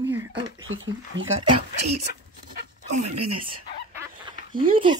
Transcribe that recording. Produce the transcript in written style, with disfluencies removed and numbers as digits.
Here. Oh, he got, oh, jeez. Oh my goodness. You just